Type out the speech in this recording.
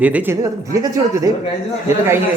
ദേ, ദേ ചെന്ന് തീയെ കത്തിച്ച് കൊടുത്തു. ദേ, ഇത് കഴിഞ്ഞ്.